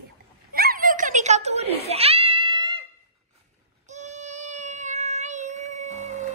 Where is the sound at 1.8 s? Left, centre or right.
Right.